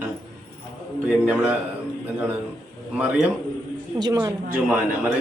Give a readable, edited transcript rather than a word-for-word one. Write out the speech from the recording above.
പിന്നെ നമ്മളെ എന്താണ് മറിയം ജുമാന. മറിയം.